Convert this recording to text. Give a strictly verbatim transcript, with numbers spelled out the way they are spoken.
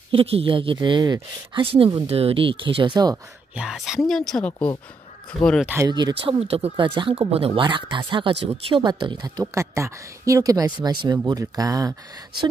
이렇게 이야기를 하시는 분들이 계셔서, 야, 삼 년 차 갖고 그거를 다육이를 처음부터 끝까지 한꺼번에 와락 다 사가지고 키워봤더니 다 똑같다, 이렇게 말씀하시면 모를까.